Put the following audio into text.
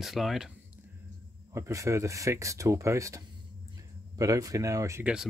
Slide. I prefer the fixed toolpost, but hopefully now I should get some